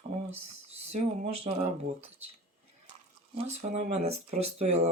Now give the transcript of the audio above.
Ось, все, можна працювати. Ось вона в мене простояла.